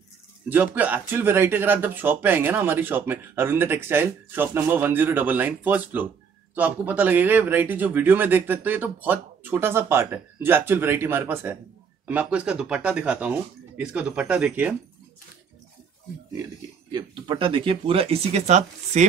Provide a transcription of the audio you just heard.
जो आपको actual variety, अगर आप जब शॉप पे आएंगे ना हमारी शॉप में, Arvind textile, shop number 1099, first floor, तो आपको पता लगेगा ये वैरायटी जो वीडियो में देख सकते हो ये तो बहुत छोटा सा पार्ट है जो एक्चुअल वैरायटी हमारे पास है। मैं आपको इसका दुपट्टा दिखाता हूँ। इसका दुपट्टा देखिए, ये देखिए, ये दुपट्टा देखिए पूरा इसी के साथ सेम।